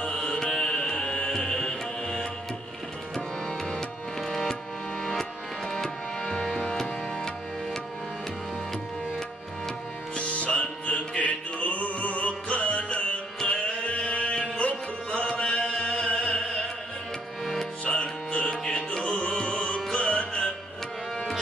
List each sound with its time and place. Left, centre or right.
0.0 s carnatic music: centre
0.8 s music: centre
3.2 s tabla: centre
4.2 s music: centre
5.7 s tabla: centre
6.3 s music: left
10.1 s music: left
15.1 s chant: left; by 16.1 s centre
16.2 s music: centre
17.8 s music: left
18.6 s music: centre
19.0 s music: left